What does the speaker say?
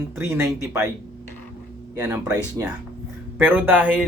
395. Yan ang price niya. Pero dahil